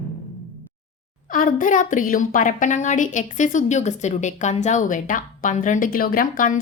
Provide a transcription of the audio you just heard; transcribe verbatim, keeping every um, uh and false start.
അർദ്ധരാത്രിയിലും Parappanangadi excise ഉദ്യോഗസ്ഥരുടെ കഞ്ചാവ് വേട്ട. പന്ത്രണ്ട് കിലോഗ്രാം കഞ്ചാവ്.